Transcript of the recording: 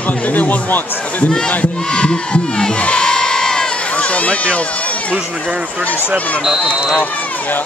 I think they won once. I think they beat Knightdale. I saw Knightdale losing to Garner 37-0 already. Oh, yeah.